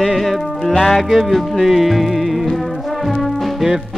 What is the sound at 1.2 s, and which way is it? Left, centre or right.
Music, centre.